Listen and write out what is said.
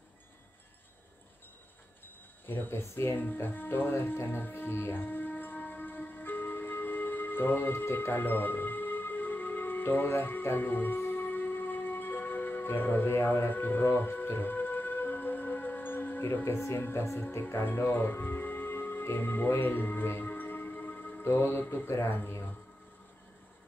Quiero que sientas toda esta energía, todo este calor, toda esta luz que rodea ahora tu rostro. Quiero que sientas este calor que envuelve todo tu cráneo.